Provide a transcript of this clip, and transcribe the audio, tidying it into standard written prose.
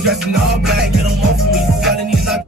Dressed in all black, get them off of me. Telling these.